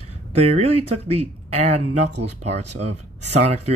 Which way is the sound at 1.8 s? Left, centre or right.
Right.